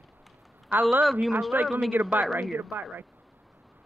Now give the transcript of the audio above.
I love human steak. Let me get a bite right here.